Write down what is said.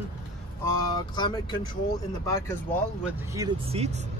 Climate control in the back as well with heated seats.